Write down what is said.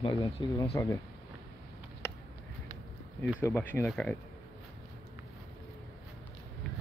Mais antigos vão saber. Esse é o baixinho da Caete.